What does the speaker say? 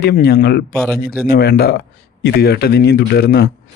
ഞങ്ങൾ പറഞ്ഞില്ലെന്ന് വേണ്ട. ഇത് കേട്ടതിനെ തുടർന്ന്.